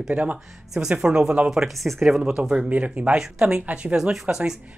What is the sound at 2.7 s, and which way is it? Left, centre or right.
Speech, right.